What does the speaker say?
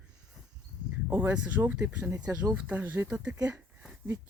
Овес жовтий, пшениця жовта, жито таке.